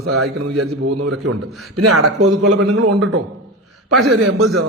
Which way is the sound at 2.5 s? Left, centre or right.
Right.